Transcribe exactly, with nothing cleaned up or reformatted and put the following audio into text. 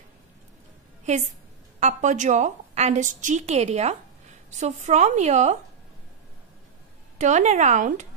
his upper jaw and his cheek area. So from here, turn around.